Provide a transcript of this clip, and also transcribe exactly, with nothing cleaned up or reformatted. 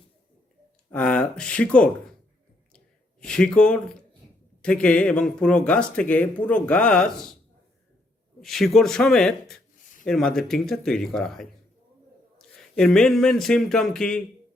শিকড় শিকড় থেকে এবং পুরো গাছ থেকে, পুরো গাছ শিকড় সমেত এর মাদার টিংচার তৈরি করা হয়। এর main main symptom কি?